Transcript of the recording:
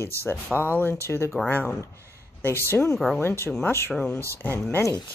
That fall into the ground. They soon grow into mushrooms and many.